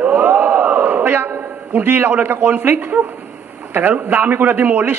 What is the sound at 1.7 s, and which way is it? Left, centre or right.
A man's voice, right.